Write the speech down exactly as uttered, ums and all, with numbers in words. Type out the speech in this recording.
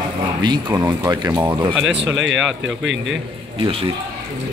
Vincono in qualche modo. Adesso lei è ateo, quindi? Io sì.